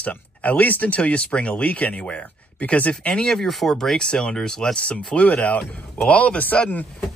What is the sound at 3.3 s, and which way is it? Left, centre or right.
Speech, centre.